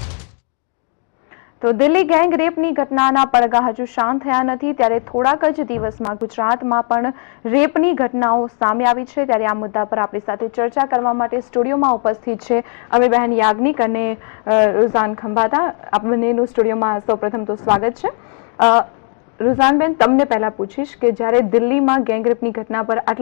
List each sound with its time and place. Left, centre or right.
1.9 s a woman's voice: centre
5.5 s a woman's voice: centre